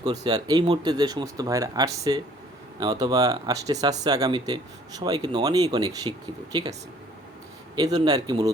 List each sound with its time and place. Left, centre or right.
0.3 s speech: centre
7.8 s speech: centre